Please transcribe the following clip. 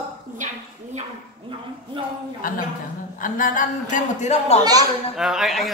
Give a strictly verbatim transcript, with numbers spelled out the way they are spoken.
Ăn lòng trắng, ăn ăn ăn thêm một tí lòng đỏ ra rồi. À, anh anh.